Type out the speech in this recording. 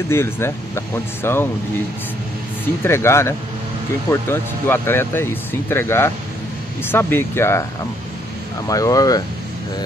Deles, né? Da condição de se entregar, né? Porque o importante do atleta é isso, se entregar e saber que a maior